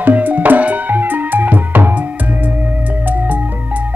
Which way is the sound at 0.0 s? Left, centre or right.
Right.